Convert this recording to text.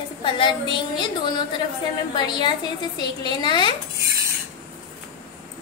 ऐसे पलट देंगे दोनों तरफ से, हमें बढ़िया से इसे सेक लेना है।